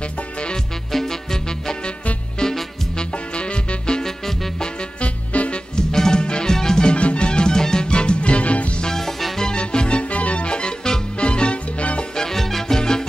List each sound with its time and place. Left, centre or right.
0.9 s music: centre
5.0 s music: left
5.8 s music: centre; by 8.6 s left
8.8 s music: centre
9.5 s music: left
12.2 s music: centre